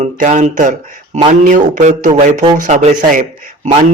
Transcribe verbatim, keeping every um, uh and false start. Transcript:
त्यानंतर मान्य उपायुक्त वैभव साबळे साहेब, मान्य.